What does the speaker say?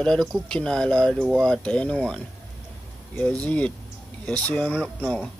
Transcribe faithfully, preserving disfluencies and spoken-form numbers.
Whether the cooking oil or the water, anyone. You see it? You see how I look now?